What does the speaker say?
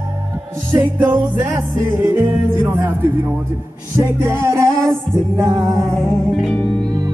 Shake those asses. You don't have to if you don't want to. Shake that ass tonight.